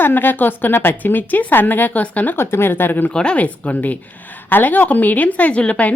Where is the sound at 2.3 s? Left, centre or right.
Left.